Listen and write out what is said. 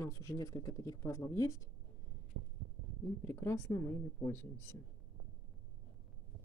У нас уже несколько таких пазлов есть, и прекрасно мы ими пользуемся.